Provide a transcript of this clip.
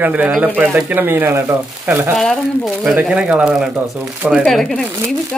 കണ്ടില്ലേ, നല്ല പെടയ്ക്കണ മീനാണ് കേട്ടോ. പെടയ്ക്കണ കളറാണ് കേട്ടോ, സൂപ്പർ ആയിട്ട്.